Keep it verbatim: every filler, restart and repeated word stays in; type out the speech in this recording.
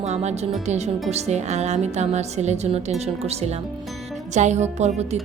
আমার জন্য টেনশন করছে, আর আমি তো আমার ছেলের জন্য টেনশন করছিলাম। যাই হোক, পরবর্তীতে।